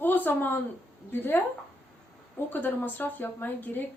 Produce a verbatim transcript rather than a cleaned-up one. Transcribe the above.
O zaman bile o kadar masraf yapmaya gerek.